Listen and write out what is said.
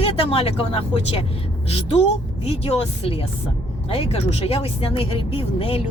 Света Малікова, вона хоче: "Жду відео з леса". А я їй кажу, що я весняних грибів не люблю.